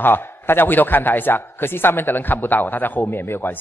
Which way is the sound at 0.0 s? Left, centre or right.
Left.